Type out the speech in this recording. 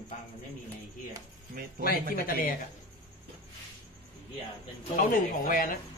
ปังมันไม่มีไงเฮีย ไม่ ไม่ที่มันจะแดกอ่ะ เฮียเป็น เขาหนึ่งของแวนนะ